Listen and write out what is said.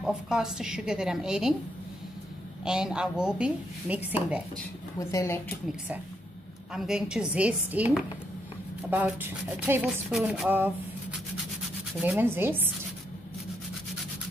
Of caster sugar that I'm adding, and I will be mixing that with the electric mixer. I'm going to zest in about a tablespoon of lemon zest.